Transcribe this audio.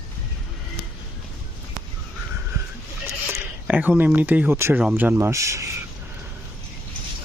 এখন এমনিতেই হচ্ছে রমজান মাস।